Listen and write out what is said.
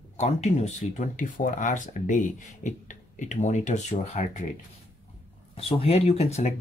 Continuously 24 hours a day, it monitors your heart rate. So here you can select